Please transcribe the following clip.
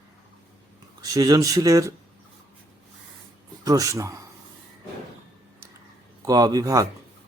সৃজনশীলের প্রশ্ন ক বিভাগ।